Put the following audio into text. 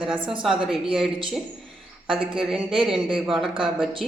ரசம் சாதம் ரெடி ஆயிடுச்சு. அதுக்கு ரெண்டே ரெண்டு வாழைக்காய் பஜ்ஜி.